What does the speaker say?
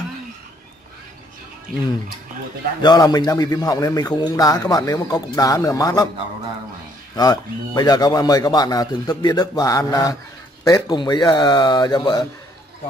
Ừ. Do là mình đang bị viêm họng nên mình không uống đá các bạn, nếu mà có cục đá nữa mát lắm. Rồi, bây giờ các bạn mời các bạn thưởng thức bia Đức và ăn Tết cùng với vợ.